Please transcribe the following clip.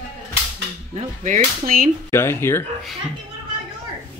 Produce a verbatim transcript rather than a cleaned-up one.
Nope, very clean. Guy here.